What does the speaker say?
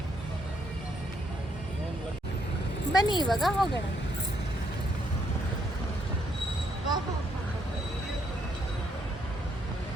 ಬನ್ನಿ, ಇವಾಗ ಹೋಗೋಣ.